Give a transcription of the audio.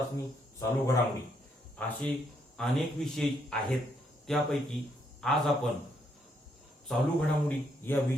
चालू घडामोडी असे अनेक विषय आहेत. त्यापैकी आज आपण चालू घडामोडी या.